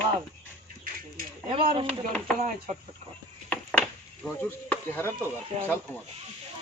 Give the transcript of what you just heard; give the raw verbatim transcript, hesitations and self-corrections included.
এবার ও যন্ত্রণায় ছটফট করে। প্রচুর চেহারা তো আর বিশাল ক্ষমতা।